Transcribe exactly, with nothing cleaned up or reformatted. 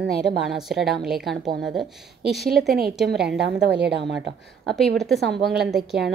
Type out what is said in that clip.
നേരെ ബാണാസുര ഡാമിലേക്കാണ് പോകുന്നത്. ഏഷ്യയിലെ തന്നെ ഏറ്റവും രണ്ടാമത്തെ വലിയ ഡാമാട്ടോ. അപ്പോൾ ഇവിടുത്തെ സംഭവങ്ങൾ എന്തൊക്കെയാണ്?